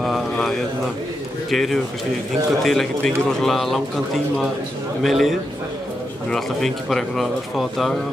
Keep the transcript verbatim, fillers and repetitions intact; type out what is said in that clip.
Að hérna, Geir hefur kannski hingað til ekkert fengið rosalega langan tíma með liðið. Hann hefur alltaf fengið bara einhverja örfáa daga.